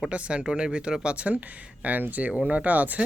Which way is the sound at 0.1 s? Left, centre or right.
Right.